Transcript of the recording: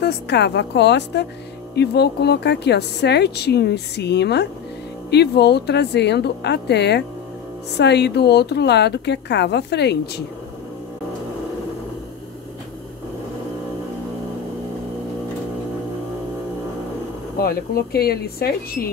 Cava a costa e vou colocar aqui, ó, certinho em cima e vou trazendo até sair do outro lado, que é cava à frente. Olha, coloquei ali certinho.